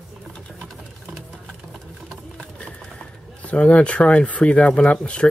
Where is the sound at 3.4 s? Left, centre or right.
Left.